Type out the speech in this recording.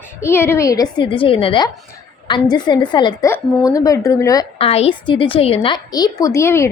ഈ ഒരു വീട് സ്ഥിതി ചെയ്യുന്നത്. 5 സെൻറ്റ് സ്ഥലത്ത് 3 ബെഡ്റൂമിൽ ആയി സ്ഥിതി ചെയ്യുന്ന ഈ പുതിയ വീട്.